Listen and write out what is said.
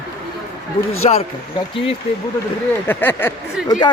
Будет жарко. Каких ты будут греть? Ну как?